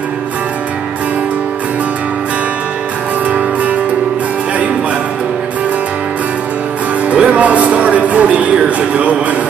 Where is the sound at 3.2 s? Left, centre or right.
Right.